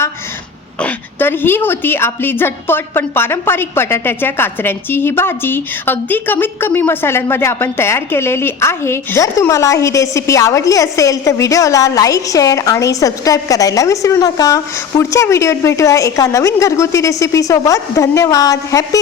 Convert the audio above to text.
तर ही होती आपली झटपट पण पारंपरिक बटाट्याच्या काचऱ्यांची ही भाजी. अगदी कमीत कमी मसाल्यांमध्ये आपण तयार केलेली आहे. जर तुम्हाला ही रेसिपी आवडली असेल तर व्हिडिओला लाईक, शेअर आणि सबस्क्राईब करायला विसरू नका. पुढच्या व्हिडिओत भेटूया एका नवीन घरगुती रेसिपीसोबत. धन्यवाद. हॅपी.